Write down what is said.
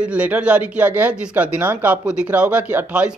letter जारी किया गया है, जिसका दिनांक आपको दिख रहा होगा कि 28